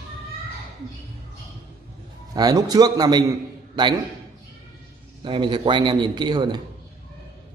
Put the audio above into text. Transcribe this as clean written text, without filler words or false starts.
Đấy, lúc trước là mình đánh. Đây mình sẽ quay anh em nhìn kỹ hơn này.